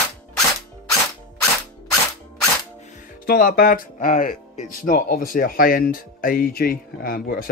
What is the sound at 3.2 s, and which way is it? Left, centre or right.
Speech, left.